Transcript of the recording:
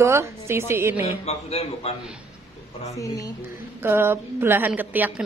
Ke sisi ini. Maksudnya bukan sini. Ke belahan ketiak.